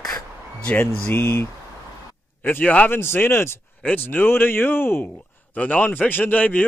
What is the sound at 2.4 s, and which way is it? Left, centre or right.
Speech, left.